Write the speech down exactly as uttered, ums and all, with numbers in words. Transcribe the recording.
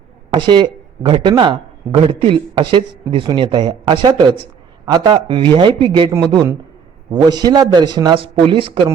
असे घटना घडतील असेच दिसून येत आहे. अशातच आता V I P गेटमधून वशिला दर्शनास पोलीस कर्म.